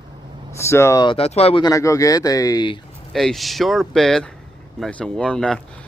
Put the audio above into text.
So that's why we're gonna go get a short bed, nice and warm now.